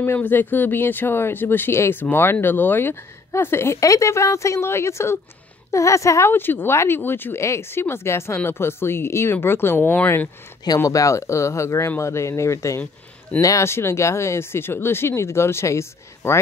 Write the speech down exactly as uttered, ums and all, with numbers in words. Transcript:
Members that could be in charge, but she asked Martin, the lawyer. I said, ain't that Valentine lawyer too? I said, how would you, why did, would you ask? She must got something up her sleeve. Even Brooklyn warned him about uh, her grandmother and everything. Now she done got her in a situation. Look, she needs to go to Chase right.